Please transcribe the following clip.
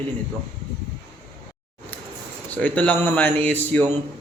Nito. So ito lang naman is yung